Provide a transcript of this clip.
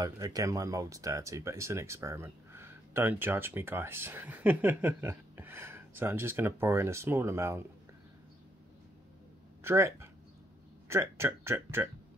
Again, my mould's dirty, but it's an experiment. Don't judge me, guys. So I'm just going to pour in a small amount. Drip, drip, drip, drip, drip.